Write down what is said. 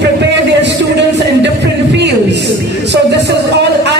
Prepare their students in different fields. So this is all.